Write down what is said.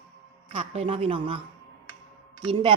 คักเลยเนาะพี่น้องเนาะ กินแบบ